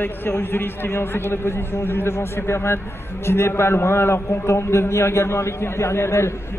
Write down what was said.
Avec Cyrus Dulis qui vient en seconde position juste devant Superman qui n'est pas loin, alors qu'on tente de venir également avec une Imperial.